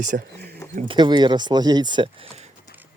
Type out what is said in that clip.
Де виросло яйце.